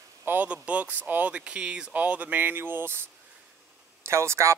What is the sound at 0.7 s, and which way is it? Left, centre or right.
Speech, right.